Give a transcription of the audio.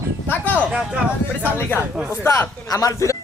থাকো। ওস্তাদ আমার।